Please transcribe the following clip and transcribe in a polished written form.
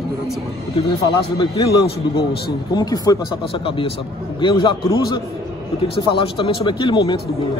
Durante a semana. Eu queria que você falasse sobre aquele lance do gol, assim, como que foi passar pela sua cabeça? O Guerrero já cruza, eu queria que você falasse também sobre aquele momento do gol.